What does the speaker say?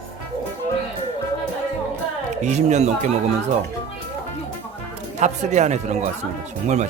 20년 넘게 먹으면서 top 3 안에 드는 것 같습니다. 정말 맛있어요.